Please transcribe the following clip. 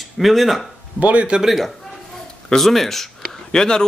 Milina, boli te briga. Razumiješ? Jedna